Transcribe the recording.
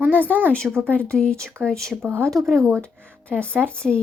Вона знала, що попереду її чекають ще багато пригод, та серце.